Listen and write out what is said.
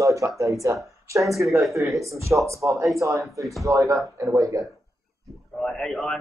SideTrak data. Shane's going to go through and hit some shots from 8 iron through to driver, and away you go. Right, 8 iron.